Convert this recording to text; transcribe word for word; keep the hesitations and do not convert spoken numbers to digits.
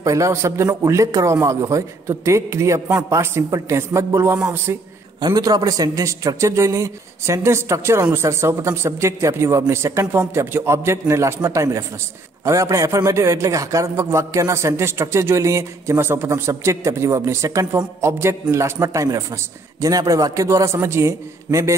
પહેલા શબ્દનો ઉલ્લેખ કરવામાં આવ્યો હોય તો તે ક્રિયા પણ પાસ્ટ સિમ્પલ ટેન્સમાં જ બોલવામાં આવશે. હવે મિત્રો, આપણે સેન્ટેન્સ સ્ટ્રક્ચર જોઈ લઈએ. સેન્ટેન્સ સ્ટ્રક્ચર અનુસાર સૌપ્રથમ સબ્જેક્ટ, ત્યાં પછી વર્બની સેકન્ડ ફોર્મ, ત્યાં પછી ઓબ્જેક્ટ અને લાસ્ટમાં ટાઈમ રેફરન્સ. હવે આપણે એફર્મેટિવ એટલે કે હકારાત્મક વાક્યના સેન્ટેન્સ સ્ટ્રક્ચર જોઈ લઈએ, જેમાં સૌપ્રથમ સબ્જેક્ટ, ત્યાં પછી વર્બની second form, object અને લાસ્ટમાં ટાઈમ રેફરન્સ, જેને આપણે વાક્ય દ્વારા સમજીએ. મેં બે.